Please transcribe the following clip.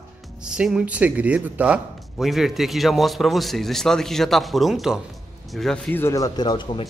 Sem muito segredo, tá? Vou inverter aqui e já mostro pra vocês. Esse lado aqui já tá pronto, ó. Eu já fiz, olha a lateral de como é que